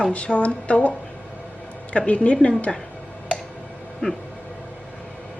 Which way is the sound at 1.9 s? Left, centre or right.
Left.